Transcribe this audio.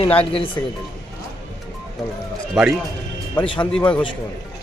Night গাড়ির secretary. বাড়ি? বাড়ি শান্তিময় ঘোষ কলোনি।